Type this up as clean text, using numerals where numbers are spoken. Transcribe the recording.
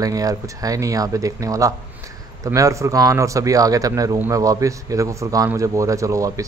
लेंगे यार, कुछ है नहीं यहाँ पे देखने वाला। तो मैं और फुरकान और सभी आ गए थे अपने रूम में वापस। ये देखो फुरकान मुझे बोल रहा है चलो वापस।